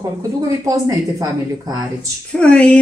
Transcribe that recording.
Koliko dugo vi poznajete familiju Karić? Pa.